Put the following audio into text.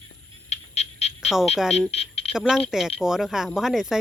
เข้ากันกำลังแตกกอเนาะค่ะ บ่ทันได้ใส่